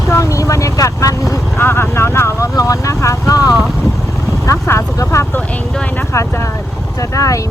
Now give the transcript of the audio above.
ช่วงนี้บรรยากาศมัน หนาวหนาวร้อนๆนะคะ ก็ รักษาสุขภาพตัวเองด้วยนะคะ จะได้